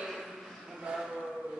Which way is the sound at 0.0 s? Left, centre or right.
Centre.